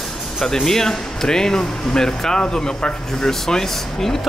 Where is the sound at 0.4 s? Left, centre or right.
Centre.